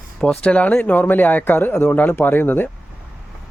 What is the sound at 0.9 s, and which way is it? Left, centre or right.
Speech, left.